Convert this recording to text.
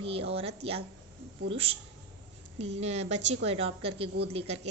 औरत या पुरुष बच्चे को अडॉप्ट करके गोद लेकर के।